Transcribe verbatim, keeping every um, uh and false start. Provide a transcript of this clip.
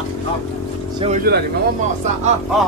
好，先回去了，你们慢慢杀啊。好。